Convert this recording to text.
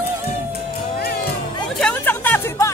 我们全部张大嘴巴。